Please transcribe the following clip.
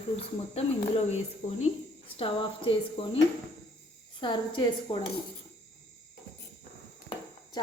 Fruits మొత్తం ఇందులో వేసుకొని స్టవ్ ఆఫ్ చేసుకొని సర్వ్ చేసుకోవడము.